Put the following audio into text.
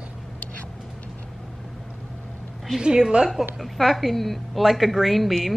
You look fucking like a green bean.